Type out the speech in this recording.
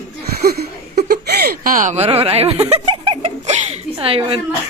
हा, बरोबर आहे. आई.